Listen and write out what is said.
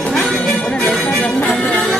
오늘.